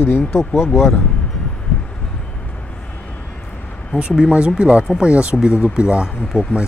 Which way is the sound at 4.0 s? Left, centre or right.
Centre.